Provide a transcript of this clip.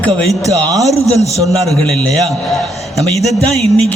வைத்து ஆறுதல் சொன்னார்கள் இல்லையா? நம்ம இதைத்தான் இன்னைக்கு.